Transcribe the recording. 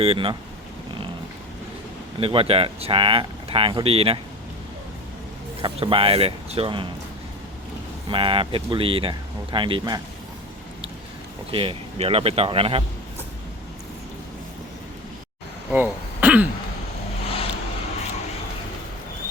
คืนเนาะ นึกว่าจะช้าทางเขาดีนะ ขับสบายเลยช่วง มาเพชรบุรีเนี่ยโอ้ทางดีมาก โอเค เดี๋ยวเราไปต่อกันนะครับ โอ้